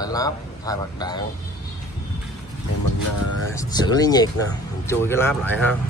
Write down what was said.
Láp thay bạc đạn thì mình xử lý nhiệt nè, mình chui cái láp lại ha.